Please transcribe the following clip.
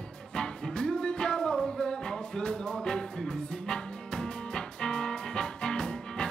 Voulurent des diamants verts en tenant des fusils.